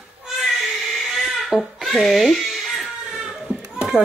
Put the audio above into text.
Okay.